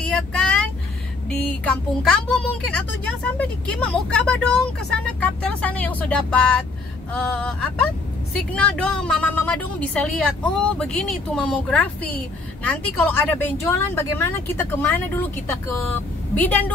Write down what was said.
Ya kan, di kampung-kampung mungkin, atau jangan sampai di Kima Mokaba dong, ke sana Kaptel sana yang sudah dapat signal dong, mama-mama dong bisa lihat, oh begini tuh mamografi. Nanti kalau ada benjolan bagaimana, kita kemana dulu, kita ke bidan.